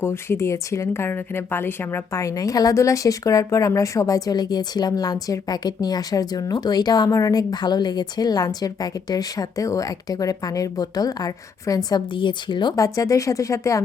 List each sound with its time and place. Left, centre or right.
0.0 s a woman's voice: left
2.2 s a woman's voice: left
7.1 s a woman's voice: left
12.7 s a woman's voice: left